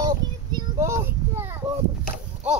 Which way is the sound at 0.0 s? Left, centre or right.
Centre.